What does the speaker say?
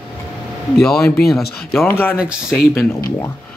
Y'all ain't beating us. Y'all don't got Nick Saban no more.